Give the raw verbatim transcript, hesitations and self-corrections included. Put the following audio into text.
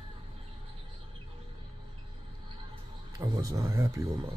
I was not happy with